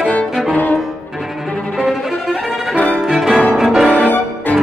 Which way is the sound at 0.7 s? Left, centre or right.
Centre.